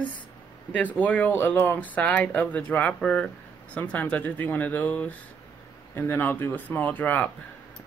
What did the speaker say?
There's oil alongside of the dropper. Sometimes I just do one of those, and then I'll do a small drop.